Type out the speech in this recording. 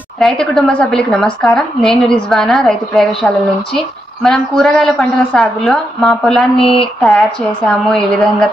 రైతు కుటుంబ సభ్యులకు నమస్కారం. నేను రిజ్వానా, రైతు ప్రయోగశాల నుంచి. మనం కూరగాయల పంటల సాగులో మా పొలాన్ని తయారు చేశాము. ఈ విధంగా.